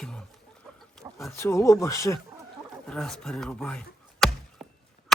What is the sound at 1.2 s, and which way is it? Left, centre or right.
Speech, centre.